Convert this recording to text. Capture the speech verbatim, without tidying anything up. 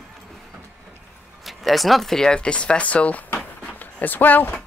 There's another video of this vessel as well.